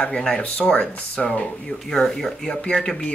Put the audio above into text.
Have your Knight of Swords. So you appear to be